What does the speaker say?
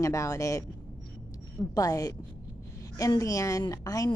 About it. But in the end, I